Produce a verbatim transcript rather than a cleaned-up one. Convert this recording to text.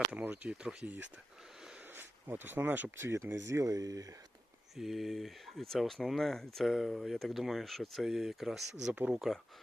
Можуть її трохи їсти. От, основне, щоб цвіт не з'їли, і, і, і це основне, і це, я так думаю, що це є якраз запорука.